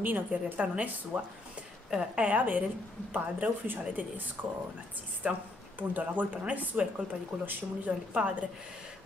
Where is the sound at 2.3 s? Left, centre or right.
Right.